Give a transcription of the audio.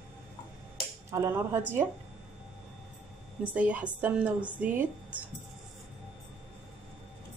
على نار هادية نسيح السمنة والزيت.